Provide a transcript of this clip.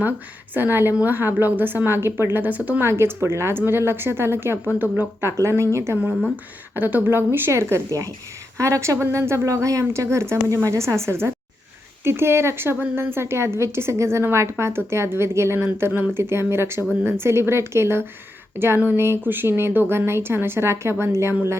मग सण आल्यामुळं हा ब्लॉग जसा मागे पडला तसा तो मागेच पडला. आज माझ्या लक्षात आलं की आपण तो ब्लॉग टाकला नाही आहे, त्यामुळं मग आता तो ब्लॉग मी शेअर करते आहे. हा रक्षाबंधनचा ब्लॉग आहे आमच्या घरचा, म्हणजे माझ्या सासरचा. तिथे रक्षाबंधनसाठी अद्वैतचे सगळेजण वाट पाहत होते. अद्वैत गेल्यानंतर ना मग तिथे आम्ही रक्षाबंधन सेलिब्रेट केलं. जानूने, खुशीने दोघांनाही छान अशा राख्या बांधल्या मुलांनी.